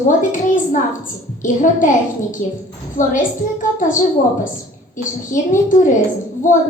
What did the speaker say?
Води краєзнавці, Ігротехніків, флористика та живопис, пішохідний туризм, водний.